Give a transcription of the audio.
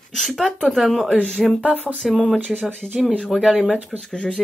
Je suis pas totalement, j'aime pas forcément Manchester City, mais je regarde les matchs parce que je sais.